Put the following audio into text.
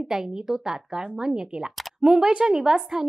ताईंनी तो तात्काळ मान्य केला. मुंबईच्या निवासस्थानी.